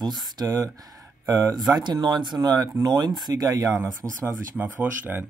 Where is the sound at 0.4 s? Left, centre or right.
Right.